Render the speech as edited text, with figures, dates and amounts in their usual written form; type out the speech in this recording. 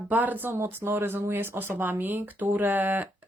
Bardzo mocno rezonuje z osobami, które